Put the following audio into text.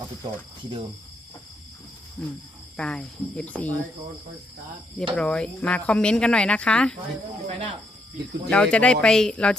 เอาไปจอดที่เดิม ไป FC เรียบร้อย มาคอมเมนต์กันหน่อยนะคะ บิดกุญแจ เราจะได้ไปเรา